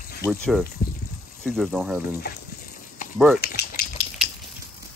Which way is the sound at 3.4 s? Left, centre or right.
Left.